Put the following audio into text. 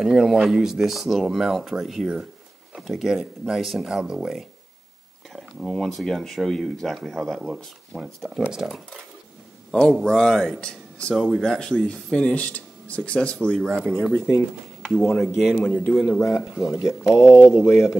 And you're going to want to use this little mount right here to get it nice and out of the way. Okay, we'll once again show you exactly how that looks when it's done. When it's done. All right, so we've actually finished successfully wrapping everything. You want to, again, when you're doing the wrap, you want to get all the way up.